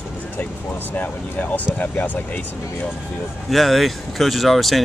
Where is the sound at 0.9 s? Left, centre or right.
Left.